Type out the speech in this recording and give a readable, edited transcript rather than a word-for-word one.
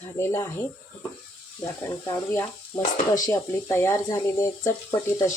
झालेला आहे. झाकण काढूया. मस्त अशी आपली तयार झालेली आहे चटपटीत अशी.